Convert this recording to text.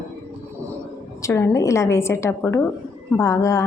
చూడండి, ఇలా వేసేటప్పుడు బాగా.